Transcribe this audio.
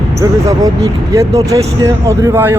Żeby zawodnik jednocześnie odrywając.